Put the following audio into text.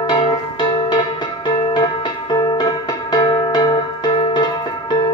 (no speech)